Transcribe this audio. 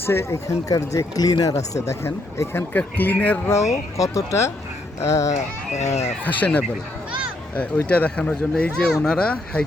এখানকার যে ক্লিনার আছে দেখেন, এখানকার ক্লিনাররাও কতটা ফ্যাশনেবল, ওইটা দেখানোর জন্য এই যে ওনারা।